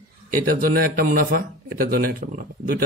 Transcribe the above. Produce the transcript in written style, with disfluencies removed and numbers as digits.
এটার জন্য একটা মুনাফা, এটার জন্য একটা মুনাফা, দুইটা।